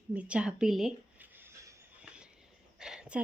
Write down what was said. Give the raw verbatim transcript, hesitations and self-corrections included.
मी चहा पिले. चला.